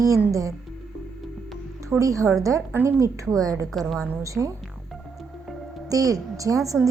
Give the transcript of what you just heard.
અંદર થોડી હળદર અને મીઠું એડ કરવાનું છે. તેલ જ્યાં સુધી